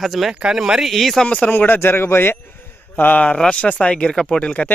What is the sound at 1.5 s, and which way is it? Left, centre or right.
A man's voice, left.